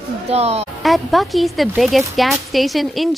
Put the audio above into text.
Duh. At Buc-ee's, the biggest gas station in